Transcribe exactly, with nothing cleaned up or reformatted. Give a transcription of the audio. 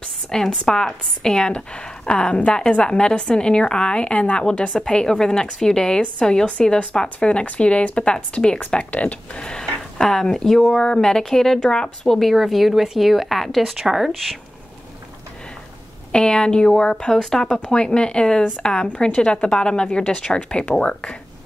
And spots, and um, that is that medicine in your eye, and that will dissipate over the next few days. So you'll see those spots for the next few days, but that's to be expected. Um, your medicated drops will be reviewed with you at discharge, and your post-op appointment is um, printed at the bottom of your discharge paperwork.